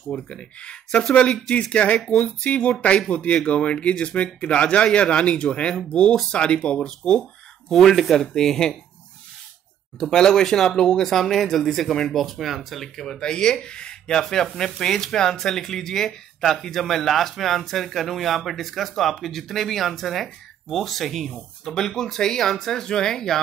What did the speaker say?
Score करें। सबसे पहली चीज क्या है, कौन सी वो टाइप होती है गवर्नमेंट की जिसमें राजा या रानी जो है वो सारी पावर्स को होल्ड करते हैं। तो पहला क्वेश्चन आप लोगों के सामने है, जल्दी से कमेंट बॉक्स में आंसर लिख के बताइए या फिर अपने पेज पे आंसर लिख लीजिए, ताकि जब मैं लास्ट में आंसर करूं यहाँ पर डिस्कस तो आपके जितने भी आंसर हैं वो सही हों। तो बिल्कुल सही आंसर्स जो हैं यहाँ।